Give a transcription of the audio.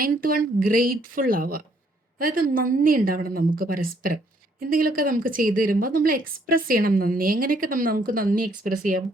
Ninth one, grateful ആവുക. അതായത് നന്ദി ഉണ്ടാവണം നമുക്ക് പരസ്പരം. എന്തെങ്കിലുമൊക്കെ നമുക്ക് ചെയ്തു തരുമ്പോൾ നമ്മൾ എക്സ്പ്രസ് ചെയ്യണം നന്ദി. എങ്ങനെയൊക്കെ നമുക്ക് നന്ദി എക്സ്പ്രസ് ചെയ്യാം?